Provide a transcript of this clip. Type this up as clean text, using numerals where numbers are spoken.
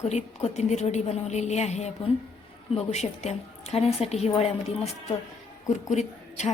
कुरकुरीत कोथिंबीर वडी बनवलेली आहे आपण बघू शकता. खाण्यासाठी हिवाळ्यामध्ये मस्त कुरकुरीत छान.